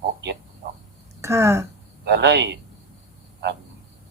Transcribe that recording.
67 เนาะ ค่ะ ก็เลย